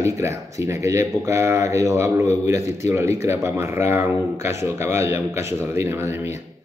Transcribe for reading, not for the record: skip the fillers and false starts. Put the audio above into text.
Licra. Si en aquella época que yo os hablo hubiera existido la licra para amarrar un cacho de caballa, un cacho de sardina, madre mía.